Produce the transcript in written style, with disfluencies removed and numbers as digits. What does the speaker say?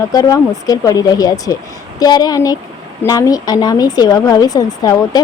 કરવા મુશ્કેલ પડી રહ્યા છે, ત્યારે અનેક નામી અનામી સેવાભાવી સંસ્થાઓ.